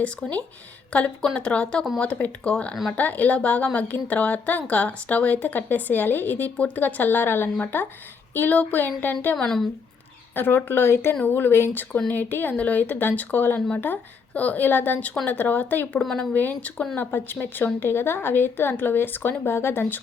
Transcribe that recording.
వేసుకొని కలుపుకున్న తర్వాత ఒక మూత పెట్టుకోవాలన్నమాట. ఇలా బాగా మగ్గిన తర్వాత ఇంకా స్టవ్ అయితే కట్టేసేయాలి. ఇది పూర్తిగా చల్లారాలన్నమాట. ఈలోపు ఏంటంటే మనం రోట్లో అయితే నువ్వులు వేయించుకునేటి అందులో అయితే దంచుకోవాలన్నమాట. సో ఇలా దంచుకున్న తర్వాత ఇప్పుడు మనం వేయించుకున్న పచ్చిమిర్చి ఉంటాయి కదా, అవి అయితే దాంట్లో వేసుకొని బాగా దంచుకోవాలి.